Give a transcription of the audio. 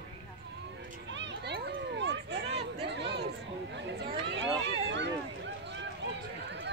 Oh, it's lit up. There it goes. It's already in the air.